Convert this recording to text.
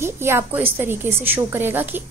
ये आपको इस तरीके से शो करेगा कि।